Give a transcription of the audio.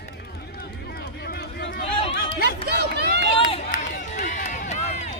Let's go, guys!